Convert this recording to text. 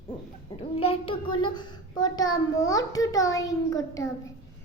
লেটারগুলো মোট ড্রয়িং করতে হবে।